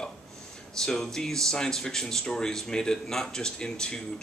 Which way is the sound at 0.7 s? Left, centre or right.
Centre.